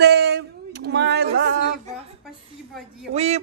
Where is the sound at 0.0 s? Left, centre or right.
Right.